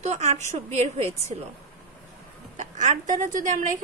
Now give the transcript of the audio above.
তো 800 বের হয়েছিল। তা 8 দ্বারা যদি আমরা এখানে